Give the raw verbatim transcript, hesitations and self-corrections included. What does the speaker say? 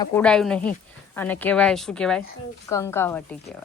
કોડાયું નહીં અને કહેવાય, શું કહેવાય? કંકાવટી કહેવાય.